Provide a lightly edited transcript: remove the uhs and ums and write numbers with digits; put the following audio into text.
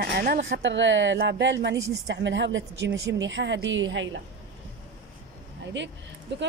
أنا لخاطر لابيل مانيش نستعملها ولا تجي ماشي مليحة، هذه هايلة هايديك. دوكا.